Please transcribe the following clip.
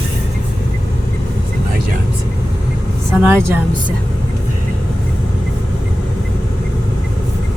Sanayi Camisi. Sanayi Camisi.